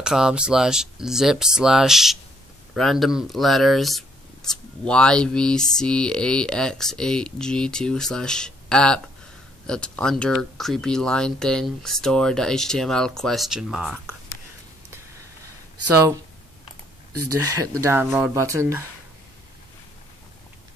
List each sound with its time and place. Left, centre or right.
0.0 s speech: centre
17.1 s speech: right
17.6 s speech: centre